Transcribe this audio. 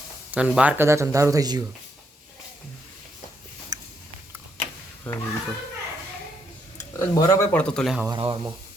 અને બહાર કદાચ અંધારું થઈ ગયું. બરાબર પડતો તો લે હવાર હવારમાં.